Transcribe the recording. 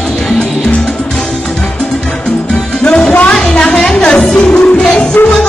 Le roi et la reine, s'il vous plaît, sous vos